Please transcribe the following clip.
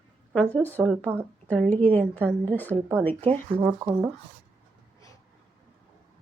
ಅದು ಸ್ವಲ್ಪ ತೆಳ್ಳಗಿದೆ ಅಂತ ಅಂದರೆ ಸ್ವಲ್ಪ ಅದಕ್ಕೆ ನೋಡಿಕೊಂಡು.